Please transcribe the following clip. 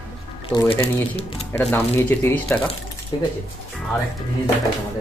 তো এটা নিয়েছি, এটা দাম নিয়েছে 30 টাকা, ঠিক আছে। আর একটা জিনিস দেখাই তোমাদের।